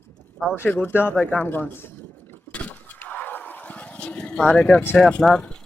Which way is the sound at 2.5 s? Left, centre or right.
Left.